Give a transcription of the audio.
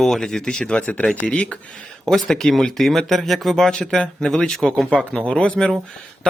Огляді 2023 рік. Ось такий мультиметр, як ви бачите, невеличкого компактного розміру.